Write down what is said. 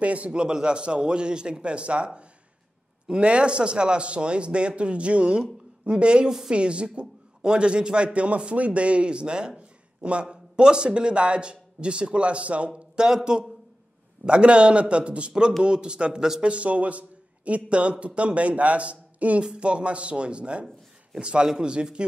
Pensa em globalização hoje, a gente tem que pensar nessas relações dentro de um meio físico, onde a gente vai ter uma fluidez, né? Uma possibilidade de circulação tanto da grana, tanto dos produtos, tanto das pessoas e tanto também das informações, né? Eles falam, inclusive, que